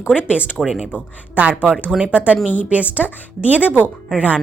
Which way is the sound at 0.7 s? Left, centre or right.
Centre.